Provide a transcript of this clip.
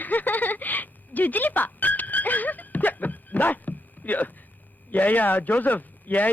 ஜுஜிலிப்பா. ஏயா ஜோசப்.